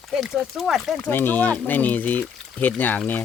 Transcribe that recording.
เต้นสวดๆเต้นสวดๆ ในนี้สิเฮ็ดยากแน่